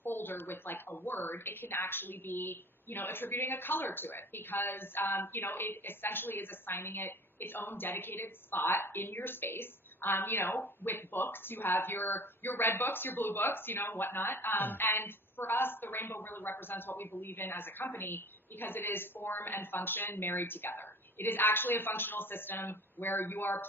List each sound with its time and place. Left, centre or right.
0.0 s speech: left
9.1 s speech: left